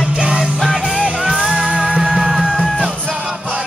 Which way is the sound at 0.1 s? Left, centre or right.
Right.